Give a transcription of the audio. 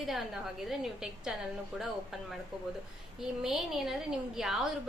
ಇದೆ ಅನ್ನೋ ಹಾಗಿದ್ರೆ ನೀವು ಟೆಕ್ ಚಾನಲ್ನು ಕೂಡ ಓಪನ್ ಮಾಡ್ಕೋಬೋದು. ಈ ಮೇನ್ ಏನಂದರೆ ನಿಮ್ಗೆ ಯಾವ್ದ್ರ